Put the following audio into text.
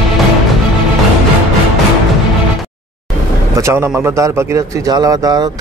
ભચાઉના મામલતદાર ભગીરથસિંહ ઝાલા દ્વારા.